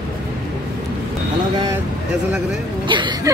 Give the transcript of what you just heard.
Hello guys, कैसा लग रहा है?